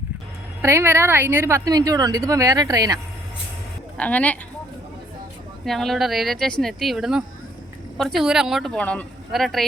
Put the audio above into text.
Train വരാറായി, ഇനി ഒരു 10 minute കൂടെ ഉണ്ട്. ഇതിപ്പോൾ വേറെ ട്രെയിനാണ്. അങ്ങനെ ഞങ്ങളിവിടെ റെയിൽവേ സ്റ്റേഷൻ എത്തി. ഇവിടുന്ന് കുറച്ച് ദൂരം അങ്ങോട്ട് പോകണമെന്ന്, വേറെ ട്രെയിൻ.